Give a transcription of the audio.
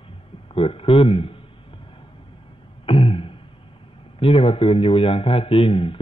เกิดขึ้น นี่เรียกว่าตื่นอยู่อย่างแท้จริง